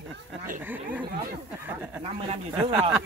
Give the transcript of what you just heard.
50 năm về trước rồi.